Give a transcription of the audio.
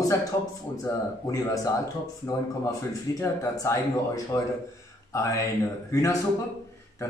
Großer Topf, unser Universaltopf, 9,5 Liter. Da zeigen wir euch heute eine Hühnersuppe.